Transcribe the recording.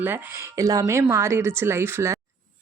எல்லாமே மாறிடுச்சு லைஃப்பில்.